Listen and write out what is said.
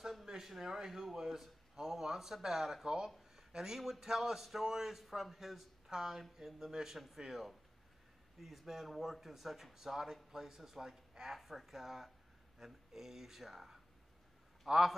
A missionary who was home on sabbatical, and he would tell us stories from his time in the mission field. These men worked in such exotic places like Africa and Asia. Often